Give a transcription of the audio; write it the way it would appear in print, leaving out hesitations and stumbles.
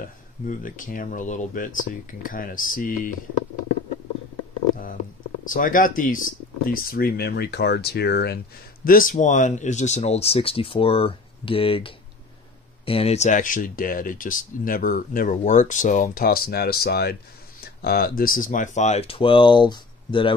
Move the camera a little bit so you can kind of see. So I got these three memory cards here, and this one is just an old 64 gig, and it's actually dead. It just never worked, so I'm tossing that aside. This is my 512 that I